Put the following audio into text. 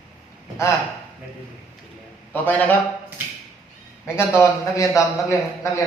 ต่อไปนะครับ เป็นขั้นตอนนักเรียนทำนักเรียน